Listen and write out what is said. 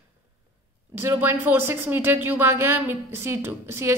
0.46 metre cube आ गया। C2 CH।